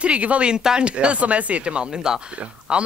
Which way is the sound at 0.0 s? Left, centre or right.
Right.